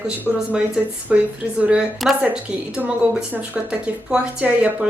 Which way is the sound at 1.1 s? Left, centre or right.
Centre.